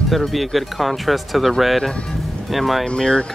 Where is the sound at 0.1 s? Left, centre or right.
Centre.